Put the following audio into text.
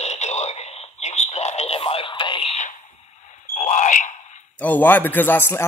The door. You slapped it in my face. Why? Oh, why? Because I